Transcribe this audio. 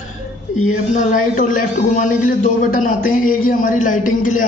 ये अपना राइट और लेफ्ट घुमाने के लिए दो बटन आते हैं, एक ही हमारी लाइटिंग के लिए।